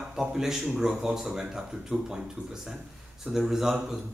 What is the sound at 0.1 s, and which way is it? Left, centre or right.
Speech, centre.